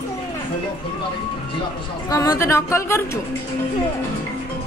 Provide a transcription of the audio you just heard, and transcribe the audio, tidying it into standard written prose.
କଣ ମତେ ନକଲ କରୁଛୁ?